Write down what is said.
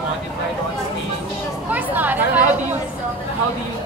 Modified on stage? Of course not. Parang how do you